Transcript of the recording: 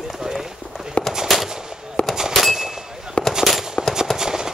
Midday.